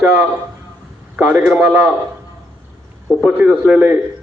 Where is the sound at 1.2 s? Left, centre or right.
Centre.